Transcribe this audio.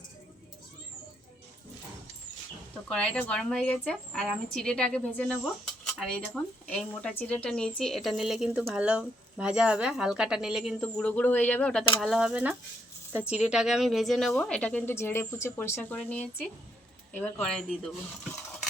তো কড়াইটা গরম হয়ে গেছে, আর আমি চিড়েটাকে ভেজে নেব। আর এই দেখুন, এই মোটা চিড়েটা নিয়েছি, এটা নিলে কিন্তু ভালো ভাজা হবে, হালকাটা নিলে কিন্তু গুঁড়ো গুঁড়ো হয়ে যাবে, ওটাতে ভালো হবে না। তো চিড়েটাকে আমি ভেজে নেব। এটা কিন্তু ঝেড়ে পুছে পরিষ্কার করে নিয়েছি। এবার কড়াই দিয়ে দেবো।